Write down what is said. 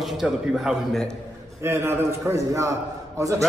You tell the people how we met. Yeah, no, that was crazy. I was actually.